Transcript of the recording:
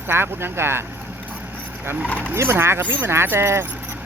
ษาคุณหยังกะ มีปัญหากับมีปัญหาแต่